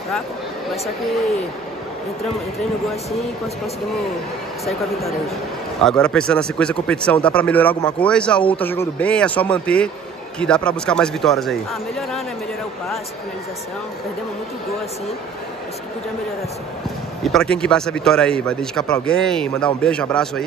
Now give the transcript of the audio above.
Fraco, mas só que entrei no gol assim e conseguimos sair com a vitória hoje. Agora pensando na sequência da competição, dá pra melhorar alguma coisa ou tá jogando bem, é só manter que dá pra buscar mais vitórias aí? Ah, melhorar, né? Melhorar o passe, a finalização. Perdemos muito gol assim, acho que podia melhorar assim. E pra quem que vai essa vitória aí? Vai dedicar pra alguém? Mandar um beijo, um abraço aí?